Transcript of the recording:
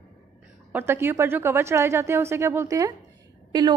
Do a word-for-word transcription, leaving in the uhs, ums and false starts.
और तकियों पर जो कवर चढ़ाए जाते हैं उसे क्या बोलते हैं? पिलो।